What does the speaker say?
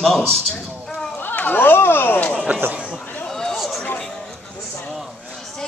Most. Whoa! What the fuck?